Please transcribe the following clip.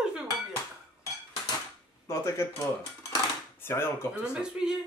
Je vais vomir. Non, t'inquiète pas. C'est rien encore tout ça. Je vais m'essuyer.